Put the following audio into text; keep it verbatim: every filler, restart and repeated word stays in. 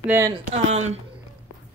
Then, um,